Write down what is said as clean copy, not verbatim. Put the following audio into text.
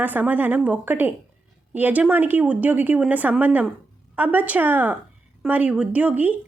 నా సమాధానం ఒక్కటే, యజమానికి ఉద్యోగికి ఉన్న సంబంధం. అబ్బచ్చా, మరి ఉద్యోగి?